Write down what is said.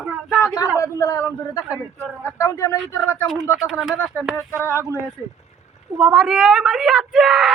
যা কিছু। তারপরে তুমি লাগালাম ধরে দেখাবে একটা উন্টি আমরা ইতর বাচ্চা হুন দত্তাছে না, মেজাজটা মেজাজ আগুন হয়েছে। ও বাবা রে, মারি আছে।